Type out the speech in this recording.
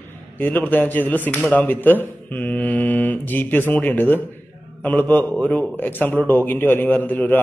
ഇതിന്റെ പ്രത്യേകത വെച്ചാൽ ഇതിൽ സിം ഇടാൻ വിത്ത് GPS-ഉം കൂടിയുണ്ട്. ഇത് നമ്മളിപ്പോൾ ഒരു എക്സാമ്പിൾ ഡോഗിന്റെയോ അല്ലെങ്കിൽ വേറെ എന്തെങ്കിലും ഒരു